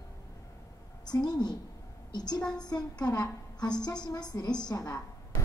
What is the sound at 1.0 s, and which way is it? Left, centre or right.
A woman's voice, left.